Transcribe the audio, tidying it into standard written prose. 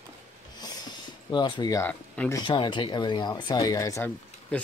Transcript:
What else we got? I'm just trying to take everything out. Sorry guys, this